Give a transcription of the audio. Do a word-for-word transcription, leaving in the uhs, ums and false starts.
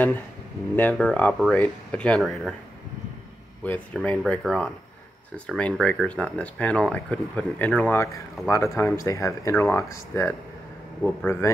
Never operate a generator with your main breaker on. Since their main breaker is not in this panel, I couldn't put an interlock. A lot of times they have interlocks that will prevent